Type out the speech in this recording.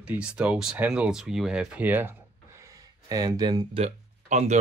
Those handles you have here, and then the under.